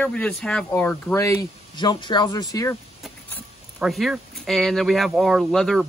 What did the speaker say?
We just have our gray jump trousers here, right here, and then we have our leather